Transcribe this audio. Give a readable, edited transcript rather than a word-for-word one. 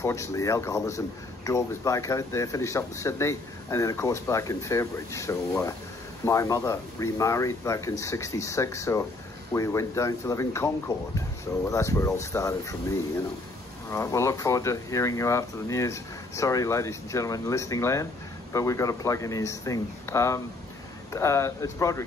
Unfortunately, alcoholism drove us back out there, finished up in Sydney, and then, of course, back in Fairbridge. So my mother remarried back in '66, so we went down to live in Concord. So that's where it all started for me, you know. All right, we'll look forward to hearing you after the news. Sorry, ladies and gentlemen, listening land, but we've got to plug in his thing. It's Broderick.